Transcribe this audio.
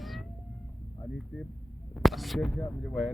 आणि ते अक्षरशः म्हणजे वयाने.